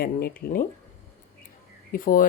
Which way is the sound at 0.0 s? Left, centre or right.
Left.